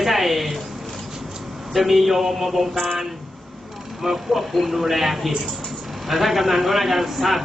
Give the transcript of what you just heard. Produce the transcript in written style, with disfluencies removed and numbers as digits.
ใช่ จะมีโยมมาบงการ มาควบคุมดูแลผิด ท่านกำนันก็น่าจะทราบ